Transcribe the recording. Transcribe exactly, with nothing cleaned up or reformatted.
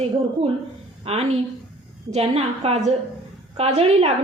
घरकुल आणि ज्यांना काज काजळी लाग.